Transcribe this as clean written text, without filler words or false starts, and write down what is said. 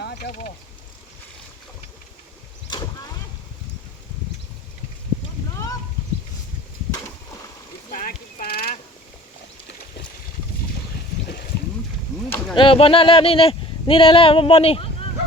กินปลา กินปลา เออ บ่อนนั่นแล้ว นี่ นี่ นี่ได้แล้ว บ่อนนี่